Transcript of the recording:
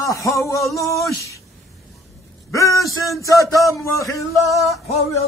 хьо волуш, буьйсанца там ма хилла хьо